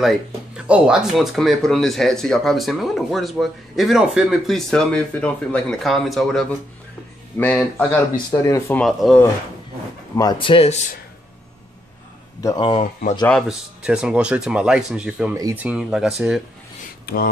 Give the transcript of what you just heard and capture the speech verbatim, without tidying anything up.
Like, oh, I just want to come in and put on this hat. So y'all probably say, man, what in the world is what? If it don't fit me, please tell me if it don't fit me, like in the comments or whatever. Man, I gotta be studying for my uh my test. The um my driver's test. I'm going straight to my license, you feel me? eighteen, like I said. Um,